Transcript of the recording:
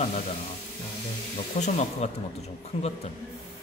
안 나잖아. 아, 네. 너 caution mark 같은 것도 좀 큰 것들.